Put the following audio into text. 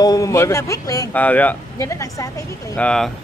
Nhìn là biết liền. À, dạ. Nhìn đến đằng xa thấy biết liền. À.